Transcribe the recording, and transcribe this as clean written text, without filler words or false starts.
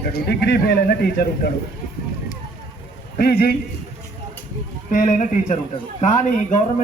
ఉంటాడు, degree fail అయిన teacher ఉంటాడు, పీజీ ఫెయిల్ అయిన టీచర్ ఉంటాడు. కానీ గవర్నమెంట్.